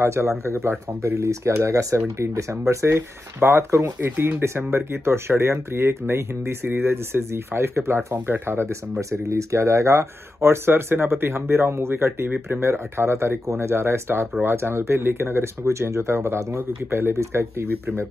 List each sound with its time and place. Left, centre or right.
0.0 s speech: right
1.2 s speech: right
2.0 s speech: right
3.3 s speech: right
9.1 s speech: right
16.5 s speech: right
17.1 s speech: right